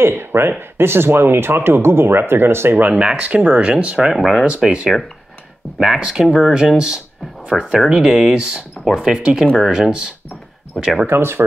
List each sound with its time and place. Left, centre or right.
0.0 s speech: right
2.8 s speech: centre
4.1 s speech: centre
4.6 s speech: centre
6.3 s speech: centre
11.1 s speech: right